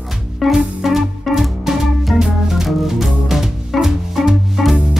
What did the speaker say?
(no speech)